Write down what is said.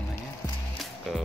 Namanya, ke